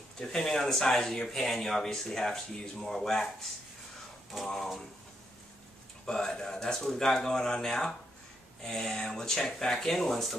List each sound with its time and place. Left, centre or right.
0.2 s speech: centre
6.0 s speech: centre